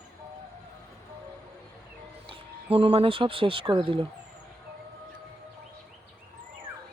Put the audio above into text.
হনুমানে সব শেষ করে দিল।